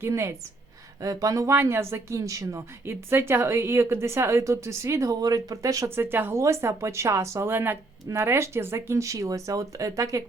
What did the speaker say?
Кінець. Панування закінчено. І тут світ говорить про те, що це тяглося по часу, але нарешті закінчилося. От так як.